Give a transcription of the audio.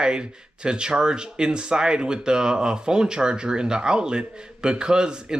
To charge inside with the phone charger in the outlet, because in